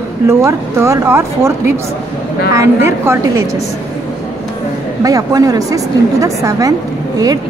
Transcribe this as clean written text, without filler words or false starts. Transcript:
Lower third or fourth ribs and their cartilages by aponeurosis into the 7th, 8th.